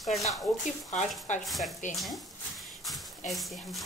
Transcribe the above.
करना, वो भी फास्ट फास्ट करते हैं। ऐसे हम।